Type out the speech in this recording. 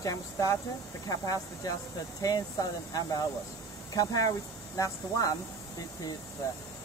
Jump starter, the capacity just 10,000 amp hours. Compare with last one, it is.